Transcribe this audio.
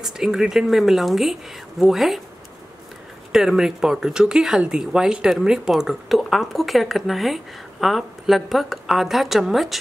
Next ingredient मैं मिलाऊंगी वो है टर्मरिक पाउडर, जो कि हल्दी, white turmeric powder. तो आपको क्या करना है, आप लगभग आधा चम्मच।